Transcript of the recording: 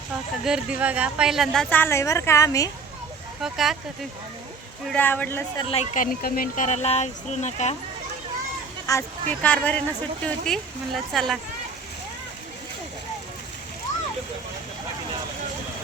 हो का, गर्दी बघा. पहिल्यांदाच आलोय बरं का आम्ही. हो का. व्हिडिओ आवडला तर लाईक आणि कमेंट करायला विसरू नका. आज ती कारभारीनं सुट्टी होती, म्हणलं चला.